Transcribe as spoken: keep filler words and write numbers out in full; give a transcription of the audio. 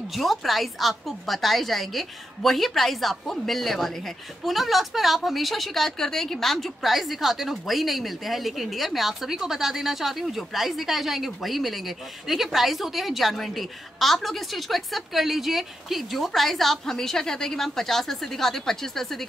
जो प्राइस आपको बताए जाएंगे वही प्राइस आपको मिलने वाले हैं। पूनम व्लॉग्स पर आप हमेशा शिकायत करते हैं कि मैम जो प्राइस दिखाते हैं ना वही नहीं मिलते हैं, लेकिन डियर मैं आप सभी को बता देना चाहती हूँ जो प्राइस दिखाए जाएंगे वही मिलेंगे। देखिए प्राइस होते हैं जेन्युइनिटी, आप लोग इस चीज़ को एक्सेप्ट कर लीजिए कि जो प्राइस आप हमेशा कहते हैं कि मैम पचास पैसे दिखाते, पच्चीस पैसे दिखाते।